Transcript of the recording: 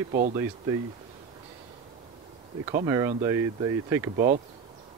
People, they come here and they take a bath.